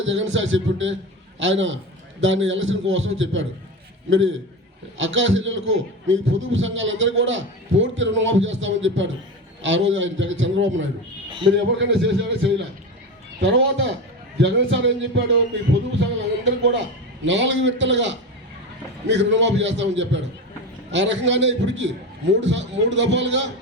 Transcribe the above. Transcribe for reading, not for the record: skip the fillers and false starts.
Jagan sir చెప్పుంటే ఆయన దాన్ని ఎలక్షన్ కోసం చెప్పాడు. మీరు అక్కా చెల్లెలకు మీ పొదుపు సంఘాలందరూ కూడా పూర్తి రుణమాఫీ చేస్తామని చెప్పాడు ఆ రోజు ఆయన చంద్రబాబు నాయుడు. మీరు ఎవరికైనా చేశారో చేయలే. తర్వాత జగన్ సార్ ఏం చెప్పాడు, మీ పొదుపు సంఘాలందరికీ కూడా 4 విడతలుగా మీకు రుణమాఫీ చేస్తామని చెప్పాడు. ఆ రకంగానే ఇప్పటికి మూడు దఫాలుగా.